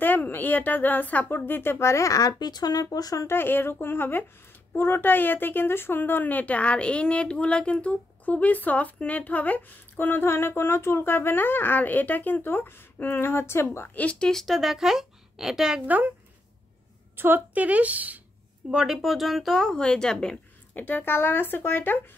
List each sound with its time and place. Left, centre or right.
0.0 s a woman's voice: left
3.3 s a woman's voice: left
14.2 s a woman's voice: centre
17.2 s a woman's voice: right
18.7 s a woman's voice: centre
18.9 s a woman's voice: centre
20.7 s a woman's voice: left